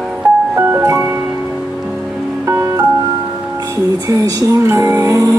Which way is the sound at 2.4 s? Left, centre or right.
Right.